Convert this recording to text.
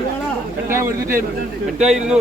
8 150, 8 200.